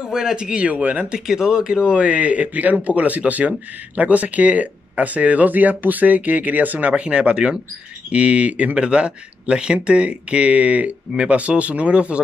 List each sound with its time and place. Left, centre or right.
0.0 s speech: centre
0.7 s speech: right
1.2 s a man's voice: centre; by 6.9 s right
6.9 s speech: right